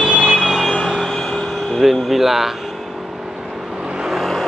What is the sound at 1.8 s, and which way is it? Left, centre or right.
Speech, centre.